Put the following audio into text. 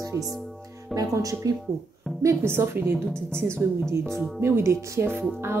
Face. My country people, make we suffer dey do the things wey we dey do. Make we dey careful how.